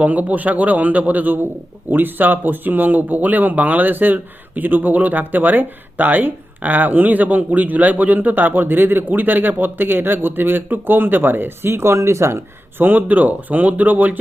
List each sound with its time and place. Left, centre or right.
0.0 s speech: right
12.8 s speech: right